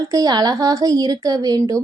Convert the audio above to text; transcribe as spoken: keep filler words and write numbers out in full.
வாழ்க்கை அழகாக இருக்க வேண்டும்.